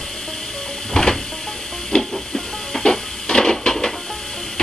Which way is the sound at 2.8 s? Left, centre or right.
Left.